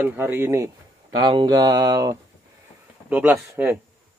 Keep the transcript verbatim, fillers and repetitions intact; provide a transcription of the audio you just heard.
Hari ini tanggal dua belas eh.